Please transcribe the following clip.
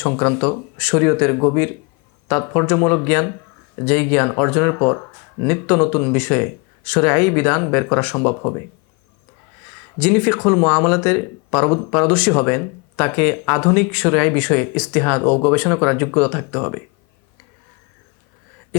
সংক্রান্ত শরীয়তের গভীর তাৎপর্যমূলক জ্ঞান, যেই জ্ঞান অর্জনের পর নিত্য নতুন বিষয়ে শরীয়ী বিধান বের করা সম্ভব হবে। যিনি ফিকহুল মুআমালাতের পারদর্শী হবেন তাকে আধুনিক শরীয়ী বিষয়ে ইজতিহাদ ও গবেষণা করার যোগ্যতা থাকতে হবে।